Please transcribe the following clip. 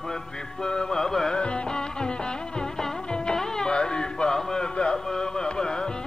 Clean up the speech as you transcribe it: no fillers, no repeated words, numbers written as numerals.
రి ప మ ప మ రి ప మ ద ప మ ప.